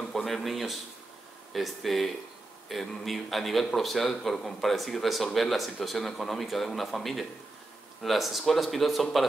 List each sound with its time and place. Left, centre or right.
0.1 s speech: centre